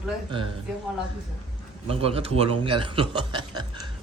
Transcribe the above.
เลย เออ เสียงหัวเราะที่สุด บางคนก็ทัวร์ลงกัน